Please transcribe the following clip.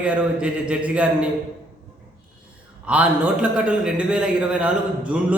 అడిగారు జడ్జి గారిని? ఆ నోట్ల కట్టలు 2024 జూన్లో.